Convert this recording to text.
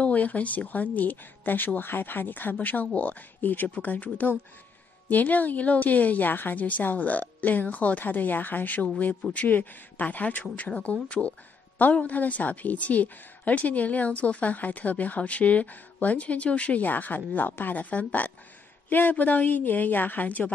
我也很喜欢你，但是我害怕你看不上我，一直不敢主动。年亮一露怯，雅涵就笑了。恋爱后，他对雅涵是无微不至，把她宠成了公主，包容她的小脾气，而且年亮做饭还特别好吃，完全就是雅涵老爸的翻版。恋爱不到一年，雅涵就把。